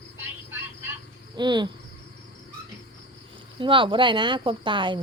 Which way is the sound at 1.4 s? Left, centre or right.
Centre.